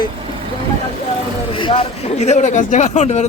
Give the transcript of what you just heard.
இதை விட கஷ்டமாக கொண்டு வருது.